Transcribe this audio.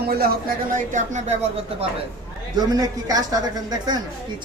মহিলা হোক না কেন এটা আপনি ব্যবহার করতে পারবে। জমিনে কি কাজটা দেখছেন, দেখছেন কি।